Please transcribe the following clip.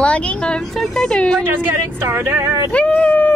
Vlogging. I'm so excited. We're just getting started.